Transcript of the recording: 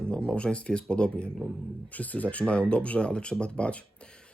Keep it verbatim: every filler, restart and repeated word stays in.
No, w małżeństwie jest podobnie. No, wszyscy zaczynają dobrze, ale trzeba dbać.